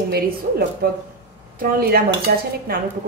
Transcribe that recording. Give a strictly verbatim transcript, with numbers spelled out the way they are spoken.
ઉમેરીશું. લગભગ ત્રણ લીલા મરચાં છે અને એક નાનું ટુકડું.